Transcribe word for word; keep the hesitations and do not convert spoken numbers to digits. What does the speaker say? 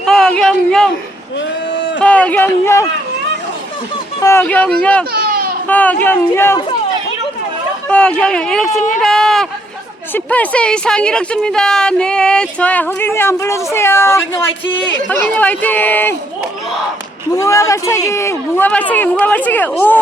허경영, 허경영, 허경영, 허경영, 허경영 일억 줍니다. 십팔 세 이상 일억 줍니다. 네, 좋아요. 허경영 안 불러주세요. 허경영 화이팅! 허경영 화이팅! 무궁화 발차기, 무궁화 발차기, 무궁화 발차기. 오!